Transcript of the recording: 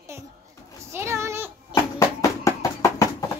And you sit on it and you.